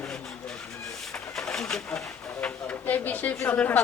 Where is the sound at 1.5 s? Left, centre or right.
Centre.